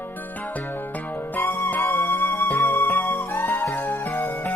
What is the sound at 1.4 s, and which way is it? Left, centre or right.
Music, left.